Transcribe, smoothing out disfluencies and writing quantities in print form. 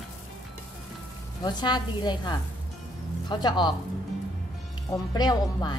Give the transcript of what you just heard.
รสชาติดีเลยค่ะ เขาจะออก อมเปรี้ยวอมหวาน